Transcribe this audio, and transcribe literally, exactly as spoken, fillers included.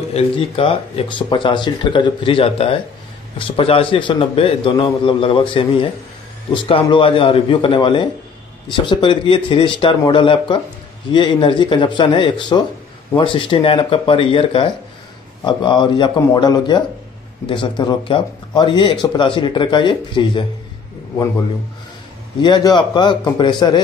L G का एक सौ पचासी लीटर का जो फ्रिज आता है, एक सौ पचासी एक सौ नब्बे दोनों मतलब लगभग सेम ही है, तो उसका हम लोग आज रिव्यू करने वाले हैं। सबसे पहले देखिए, ये three star model है आपका। ये एनर्जी कंजप्शन है एक सौ one sixty nine आपका पर ईयर का है। अब और ये आपका मॉडल हो गया, देख सकते हैं रोक के आप। और ये एक सौ पचासी लीटर का ये फ्रिज है, वन वॉल्यूम। यह जो आपका कंप्रेसर है।